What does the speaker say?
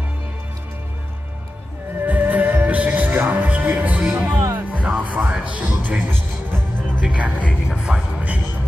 The six guns we had seen now fired simultaneously, decapitating a fighting machine.